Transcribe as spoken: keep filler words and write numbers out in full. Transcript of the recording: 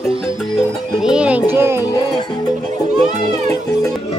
Miren qué belleza.